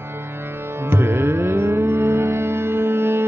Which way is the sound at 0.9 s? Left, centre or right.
Right.